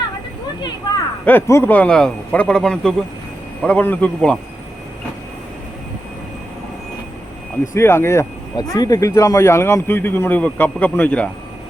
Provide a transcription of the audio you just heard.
ஏய் தூக்கு போகலாம், பட பட படன்னு தூக்கு, பட படன்னு தூக்கு போகலாம். அங்கே சீட்டை கிழிச்சிடாம ஐயா, அழுகாமல் தூக்கி தூக்கி முடி கப்பு கப்புன்னு வைக்கிறா.